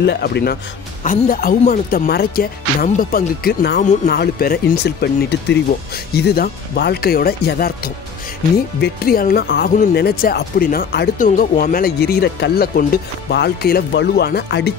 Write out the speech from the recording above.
இல்லை அப்படின்னா அந்த அவமானத்தை மறைக்க நம்ம பங்குக்கு நாமும் 4 பேரை இன்சல்ட் பண்ணிட்டு திரிவோம். இதுதான் வாழ்க்கையோட யதார்த்தம். நீ வெற்றியாளனா ஆகணும்னு நினைச்ச அப்படின்னா அடுத்தவங்க உன் மேலே எரியிற கல்லை கொண்டு வாழ்க்கையில் வலுவான அடி.